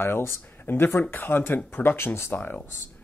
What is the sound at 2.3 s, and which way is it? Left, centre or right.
Speech, left.